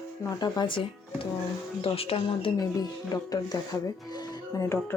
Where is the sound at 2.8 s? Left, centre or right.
Left.